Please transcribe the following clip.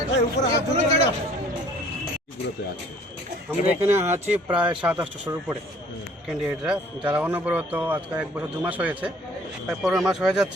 ত্রিপুরাতে আছে। আমরা এখানে আছি প্রায় 700-800-র উপরে ক্যান্ডিডেটরা, যারা অনবরত আজকে 1 বছর 2 মাস হয়েছে, প্রায় 15 মাস হয়ে যাচ্ছে।